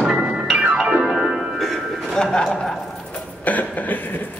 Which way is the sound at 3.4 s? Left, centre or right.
Left.